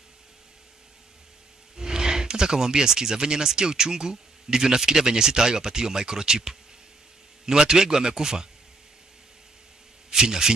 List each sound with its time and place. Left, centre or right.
1.8 s speech: centre
10.0 s speech: centre